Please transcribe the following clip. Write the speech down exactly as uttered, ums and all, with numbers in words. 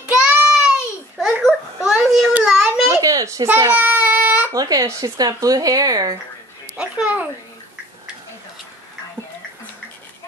Guys, look what you like me. Look at it, she's got. Look at it, she's got blue hair. Look at.